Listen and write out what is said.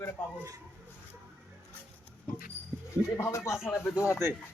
করে পাবো। এভাবে পা ছাড়াবে দু হাতে।